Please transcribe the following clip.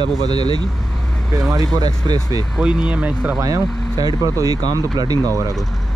आपको पता चलेगी। पेमारीपुर एक्सप्रेस वे कोई नहीं है, मैं इस तरफ आया हूँ साइड पर, तो ये काम तो प्लाटिंग का हो रहा है कोई।